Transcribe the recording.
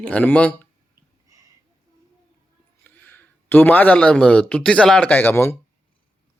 आणि मग तू तिचा लाड काय का मग?